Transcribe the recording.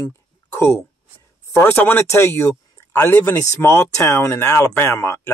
cool. First, I want to tell you, I live in a small town in Alabama.